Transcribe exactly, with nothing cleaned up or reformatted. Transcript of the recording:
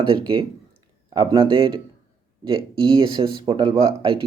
আপনাদেরকে আপনাদের যে ইএসএস পোর্টাল বা IT.